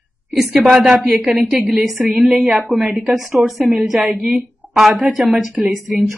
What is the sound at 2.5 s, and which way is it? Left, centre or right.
Speech, right.